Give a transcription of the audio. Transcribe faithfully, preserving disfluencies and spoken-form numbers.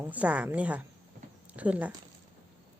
สามนี่ค่ะ ขึ้นละ